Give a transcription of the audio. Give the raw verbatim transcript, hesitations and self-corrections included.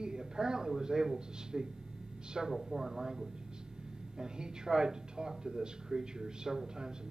He apparently was able to speak several foreign languages, and he tried to talk to this creature several times in.